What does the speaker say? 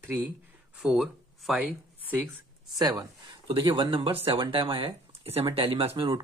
3 4 5 6 7। तो देखिए 1 number 7 time आया है, इसे हमें टैली मार्क्स में नोट।